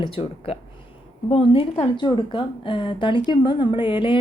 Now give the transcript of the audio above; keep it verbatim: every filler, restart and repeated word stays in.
തളിച്ചു കൊടുക്കുക. അപ്പോൾ ഒന്നിൽ തളിച്ചു കൊടുക്കുക. തളിക്കുമ്പോൾ നമ്മൾ ഇല.